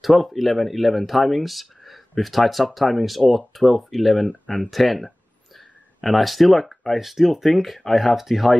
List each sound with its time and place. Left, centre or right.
0.0 s speech: centre
7.0 s speech: centre